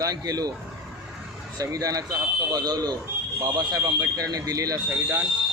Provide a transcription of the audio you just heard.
केलो, संविधानाचा हक्क बजावलो. बाबासाहेब आंबेडकरांनी दिलेला संविधान.